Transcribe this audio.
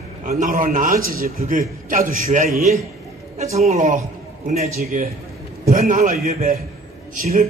གནང་རོགས་གནང་ཅེས་འབོད་སྐུལ་བསྐྱར་དུ་ཞུ་ཡ་ཡིན། ཚང་མ་ལོ་དངོས་གནས་ཅིག་གི་བོད་ནང་ལ་ཡོད་པའི་གཞིས་ལུས།